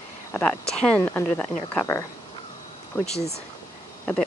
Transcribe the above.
About 10 under the inner cover, which is a bit